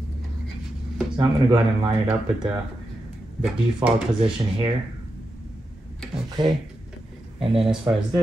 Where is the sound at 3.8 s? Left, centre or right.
Centre.